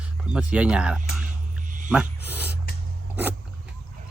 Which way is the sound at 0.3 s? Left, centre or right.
Centre.